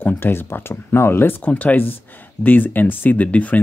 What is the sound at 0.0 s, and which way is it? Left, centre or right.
Speech, left.